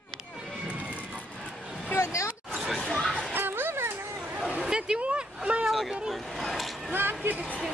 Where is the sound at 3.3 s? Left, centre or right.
Right.